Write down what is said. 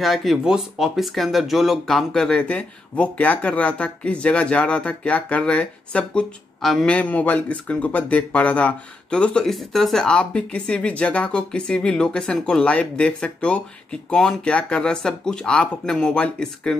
कि वो ऑफिस के अंदर जो लोग काम कर रहे थे वो क्या कर रहा था, किस जगह जा रहा था, क्या कर रहे, सब कुछ मैं मोबाइल स्क्रीन के ऊपर देख पा रहा था। तो दोस्तों इसी तरह से आप भी किसी भी जगह को, किसी भी लोकेशन को लाइव देख सकते हो कि कौन क्या कर रहा है, सब कुछ आप अपने मोबाइल स्क्रीन।